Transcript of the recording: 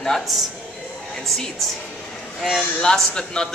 Nuts and seeds. And last but not